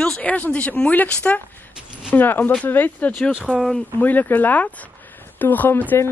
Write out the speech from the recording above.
Jules eerst, want die is het moeilijkste. Ja, omdat we weten dat Jules gewoon moeilijker laat, doen we gewoon meteen.